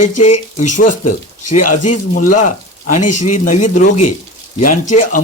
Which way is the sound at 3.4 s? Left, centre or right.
Left.